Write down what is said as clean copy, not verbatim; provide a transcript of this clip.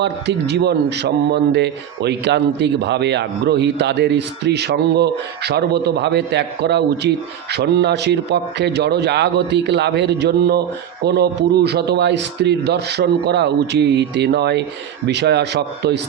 পারমার্থিক জীবন সম্বন্ধে ঐকান্তিকভাবে আগ্রহী তাদের স্ত্রী সঙ্গ সর্বতোভাবে ত্যাগ করা উচিত। সন্ন্যাসীর পক্ষে জড়জাগতিক লাভের জন্য কোনো পুরুষ অথবা স্ত্রীর দর্শন করা উচিত নয়। বিষয়াসক্ত।